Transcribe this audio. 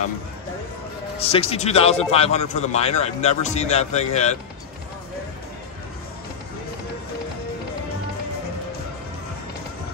62,500 for the minor. I've never seen that thing hit.